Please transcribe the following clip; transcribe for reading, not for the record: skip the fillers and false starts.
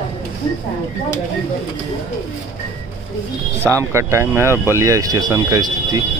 शाम का टाइम है और बलिया स्टेशन का स्थिति।